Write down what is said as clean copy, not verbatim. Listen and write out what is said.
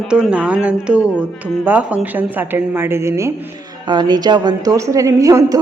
ನಾನಂತೂ ತುಂಬ functions attend ಮಾಡಿದ್ದೀನಿ. ನಿಜ ಒಂದು ತೋರಿಸಿದ್ರೆ ನಿಮಗೆ ಒಂದು.